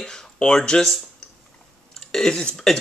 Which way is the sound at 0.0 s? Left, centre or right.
Centre.